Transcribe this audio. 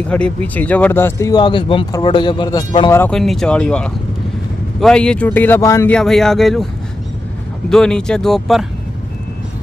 खड़ी पीछे जबरदस्त, यू आगे बम्पर बड़ो जबरदस्त बनवा रहा कोई नीचे वाली वाला। भाई ये चुटीला बांध दिया भाई आगे लू, दो नीचे दो ऊपर।